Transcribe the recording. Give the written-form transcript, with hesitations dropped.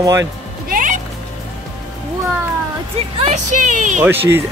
One. You did? Whoa, it's an Ooshies! Ooshies.